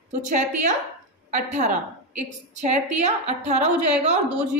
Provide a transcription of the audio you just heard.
तो 6 तिया 18, 1 6 तिया 18 हो जाएगा और 2 0।